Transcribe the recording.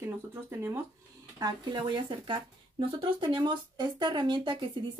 Que nosotros tenemos. Aquí la voy a acercar. Nosotros tenemos esta herramienta que se dice